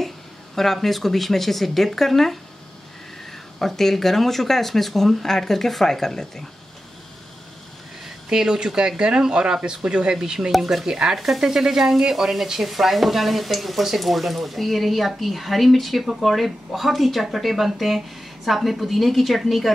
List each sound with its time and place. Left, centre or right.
0.6 s speech: centre
3.5 s speech: centre
8.3 s speech: centre
10.5 s speech: centre